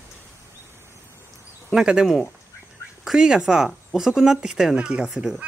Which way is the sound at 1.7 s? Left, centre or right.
Centre.